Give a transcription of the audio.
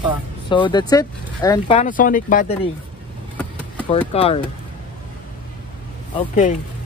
So that's it. And Panasonic battery for car. Okay.